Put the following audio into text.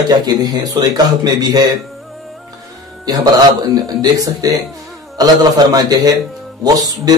क्या कहते हैं, सूरह कहफ में भी है, यहाँ पर आप देख सकते हैं। अल्लाह ताला फरमाते हैं, वस्बिर।